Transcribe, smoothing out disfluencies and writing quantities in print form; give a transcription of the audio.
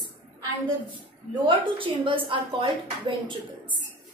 And the lower two chambers are called ventricles.